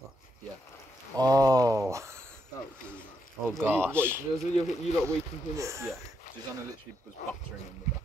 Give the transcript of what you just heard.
Yeah. Oh. That was really bad. Oh gosh. What, there was a video of you lot waking him up? Yeah. Susanna literally was battering him with a